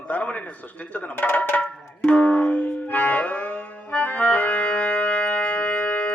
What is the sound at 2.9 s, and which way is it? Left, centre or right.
Music, left.